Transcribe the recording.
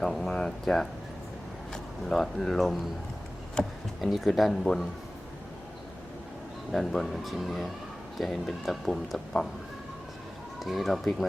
ออกมาจาก หลอดลม อันนี้คือด้านบน ด้านบนของชิ้นนี้จะเห็นเป็นตะปุ่มตะป่ำ ทีนี้เราพลิกมา